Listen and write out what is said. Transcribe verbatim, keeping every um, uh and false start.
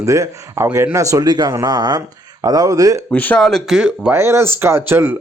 வந்து அவங்க என்ன சொல்லியிருக்காங்கன்னா, அதாவது விஷாலுக்கு வைரஸ் காய்ச்சல்.